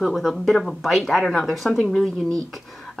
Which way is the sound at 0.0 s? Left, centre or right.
Centre.